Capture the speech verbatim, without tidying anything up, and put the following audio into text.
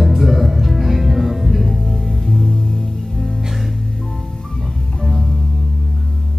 The hang of it.